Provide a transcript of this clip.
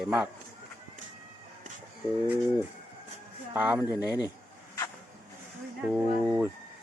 มาก โอ้ ตามันอยู่ไหนนี่ โอ้ย